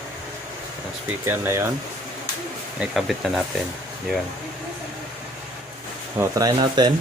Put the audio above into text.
Yung speaker na yon, naikabit na natin. Yun. So, try natin.